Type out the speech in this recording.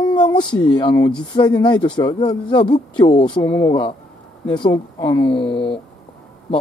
がもし実在でないとしたら、じゃあ仏教そのものが、ね、まあ、